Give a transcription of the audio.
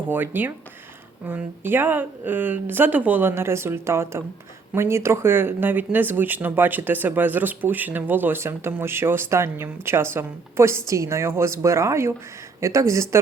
Сьогодні я задоволена результатом. Мені трохи навіть незвично бачити себе з розпущеним волоссям, тому що останнім часом постійно його збираю. І так зі